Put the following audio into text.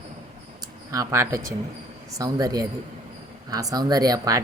ఆ పాట వచ్చింది సౌందర్యది. ఆ సౌందర్య పాట.